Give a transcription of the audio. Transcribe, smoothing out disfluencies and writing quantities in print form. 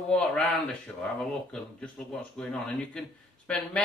Walk around the show, have a look and just look what's going on. And you can spend